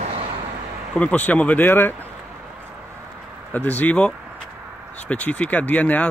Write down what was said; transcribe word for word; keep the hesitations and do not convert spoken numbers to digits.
Come possiamo vedere, l'adesivo specifica D N A.